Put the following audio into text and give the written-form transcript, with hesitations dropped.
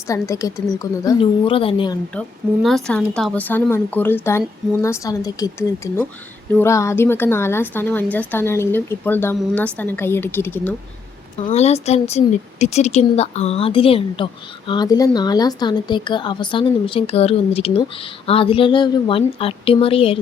സ്ഥാനത്തേക്ക് എത്തി നിൽക്കുന്നത് നൂറ തന്നെയാണ് കേട്ടോ. മൂന്നാം സ്ഥാനത്ത് അവസാന മണിക്കൂറിൽ താൻ മൂന്നാം സ്ഥാനത്തേക്ക് എത്തി നിൽക്കുന്നു. നൂറ ആദ്യമൊക്കെ നാലാം സ്ഥാനം അഞ്ചാം സ്ഥാനമാണെങ്കിലും ഇപ്പോൾ ദാ മൂന്നാം സ്ഥാനം കൈയടക്കിയിരിക്കുന്നു. നാലാം സ്ഥാനത്ത് ഞെട്ടിച്ചിരിക്കുന്നത് ആദിലയാണ് കേട്ടോ. ആദില നാലാം സ്ഥാനത്തേക്ക് അവസാന നിമിഷം കയറി വന്നിരിക്കുന്നു. ആദിലയുടെ ഒരു വൻ അട്ടിമറിയായിരുന്നു.